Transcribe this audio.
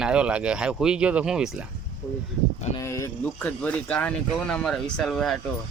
આવ્યો લાગે. હા, હુઈ ગયો તો હું વિસલા. અને એક દુઃખદ ભરી કહાની કહું ને, અમારા વિશાલભાઈ હાટો.